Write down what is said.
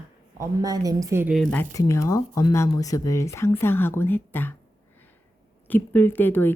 엄마 냄새를 맡으며 엄마 모습을 상상하곤 했다. 기쁠 때도.